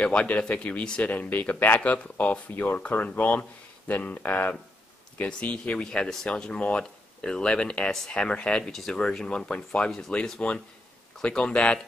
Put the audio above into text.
Wipe data factory reset and make a backup of your current ROM. Then you can see here we have the CyanogenMod 11S Hammerhead, which is the version 1.5, which is the latest one. Click on that.